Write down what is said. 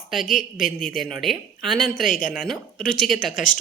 ಸಾಫ್ಟಾಗಿ ಬೆಂದಿದೆ ನೋಡಿ. ಆನಂತರ ಈಗ ನಾನು ರುಚಿಗೆ ತಕ್ಕಷ್ಟು.